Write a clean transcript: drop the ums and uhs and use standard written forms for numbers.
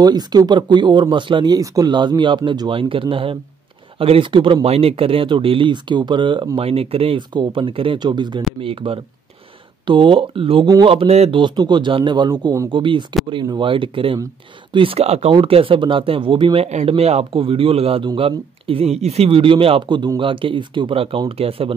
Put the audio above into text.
इसके ऊपर कोई और मसला नहीं है, इसको लाजमी आपने ज्वाइन करना है। अगर इसके ऊपर माइनिंग कर रहे हैं तो डेली इसके ऊपर माइनिंग करें, इसको ओपन करें 24 घंटे में एक बार। तो लोगों को, अपने दोस्तों को, जानने वालों को, उनको भी इसके ऊपर इनवाइट करें। तो इसका अकाउंट कैसे बनाते हैं वो भी मैं एंड में आपको वीडियो लगा दूंगा, इसी वीडियो में आपको दूंगा कि इसके ऊपर अकाउंट कैसे बना।